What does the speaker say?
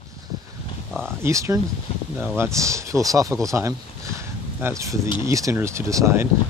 Eastern? No, that's philosophical time. That's for the Easterners to decide.